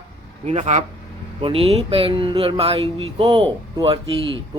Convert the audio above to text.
นี่นะครับ ตัวนี้เป็นเรือนไมล์วีโก้ตัว G ตัว